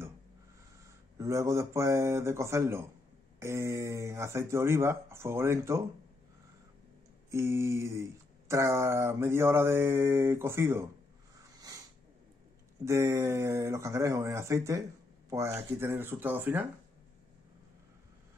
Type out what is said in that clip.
Luego, después de cocerlo en aceite de oliva a fuego lento y tras media hora de cocido de los cangrejos en aceite, pues aquí tenéis el resultado final.